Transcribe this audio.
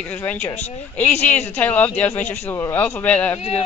Adventures. AZ is the title of the adventure silver alphabet. I have to go.